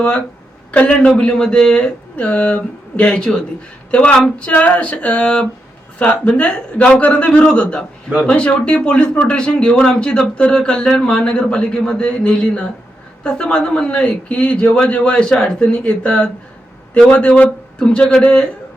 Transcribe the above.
जेव्हा कल्याण डोंबिवलीमध्ये घ्यायची होती तेव्हा आमच्या म्हणजे गावकऱ्यांचा विरोध होता. पण शेवटी पोलीस प्रोटेक्शन घेऊन आमची दप्तर कल्याण महानगरपालिकेमध्ये नेली ना. तसं माझं म्हणणं आहे की जेव्हा जेव्हा अशा अडचणी येतात तेव्हा तेव्हा तुमच्याकडे.